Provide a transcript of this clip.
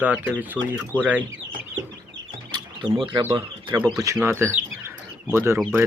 Дати від своїх курей. Тому треба починати буде робити.